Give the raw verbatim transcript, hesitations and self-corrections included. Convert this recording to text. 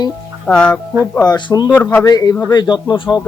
আহ, খুব আহ, সুন্দরভাবে এইভাবে যত্ন সহকারে।